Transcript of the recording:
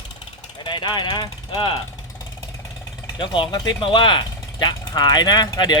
ไปได้นะก็ เจ้าของกระซิบมาว่าจะขายนะก็เดี๋ยว